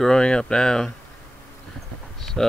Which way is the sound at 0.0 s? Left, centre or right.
Centre.